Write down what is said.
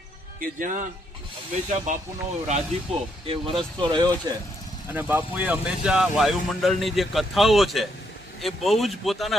કે જ્યાં હંમેશા બાપુનો રાજીપો એ વરસતો રહ્યો છે અને બાપુએ હંમેશા વાયુમંડળની જે કથાઓ છે એ બહુ જ પોતાના.